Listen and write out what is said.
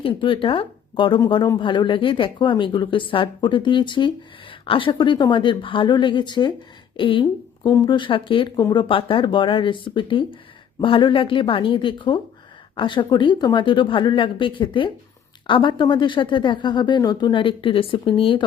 কিন্তু এটা গরম গরম ভালো লাগে। দেখো আমি এগুলোকে সার্ভ করে দিয়েছি। আশা করি তোমাদের ভালো লেগেছে এই কুমড়ো শাকের, কুমড়ো পাতার বড়ার রেসিপিটি। ভালো লাগলে বানিয়ে দেখো, আশা করি তোমাদেরও ভালো লাগবে খেতে। আবার তোমাদের সাথে দেখা হবে নতুন আরেকটি রেসিপি নিয়ে।